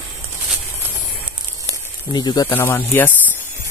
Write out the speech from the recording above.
Ini juga tanaman hias.